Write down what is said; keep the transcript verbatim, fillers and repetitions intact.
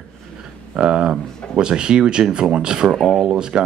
Um, was a huge influence for all those guys.